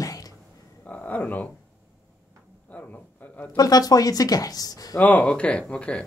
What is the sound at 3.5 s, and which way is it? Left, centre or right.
Speech, left.